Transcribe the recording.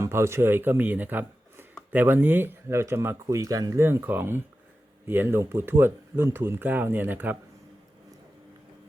ำเภาเชยก็มีนะครับ แต่วันนี้เราจะมาคุยกันเรื่องของ เหรียญหลวงปู่ทวดรุ่นทูลเกล้าเนี่ยนะครับ